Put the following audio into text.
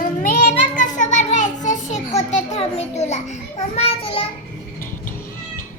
मी हे बघ कसं बनवायचं शिकवते थांब मी तुला. मम्मा, तुला.